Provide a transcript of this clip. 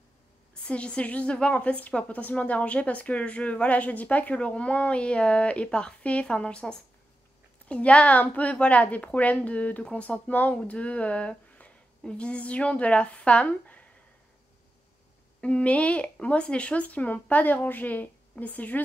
C'est juste de voir en fait ce qui pourrait potentiellement déranger parce que voilà, je dis pas que le roman est parfait, enfin dans le sens, il y a un peu, voilà, des problèmes de consentement ou de vision de la femme, mais moi c'est des choses qui m'ont pas dérangée, mais c'est juste.